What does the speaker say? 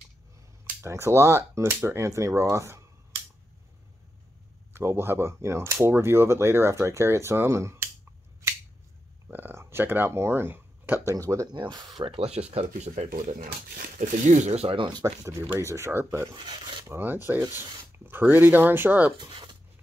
Thanks a lot, Mr. Anthony Roth. Well, we'll have a full review of it later after I carry it some and check it out more and cut things with it. Yeah, frick, let's just cut a piece of paper with it now. It's a user, so I don't expect it to be razor sharp, but well, I'd say it's pretty darn sharp.